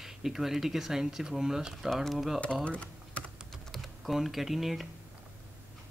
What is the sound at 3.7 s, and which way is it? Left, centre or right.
Speech, centre.